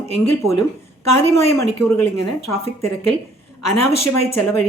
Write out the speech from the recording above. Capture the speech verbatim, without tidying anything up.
എങ്കിൽ പോലും കാര്യമായ മണിക്കൂറുകൾ ഇങ്ങനെ ട്രാഫിക് തിരക്കിൽ അനാവശ്യമായി ചെലവഴി.